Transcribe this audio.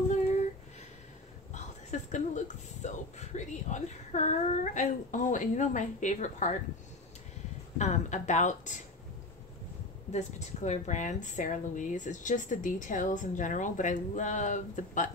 Oh, this is gonna look so pretty on her. Oh, and you know my favorite part about this particular brand, Sarah Louise, is just the details in general, but I love the button.